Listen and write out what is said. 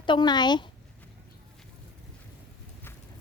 ตรงไหน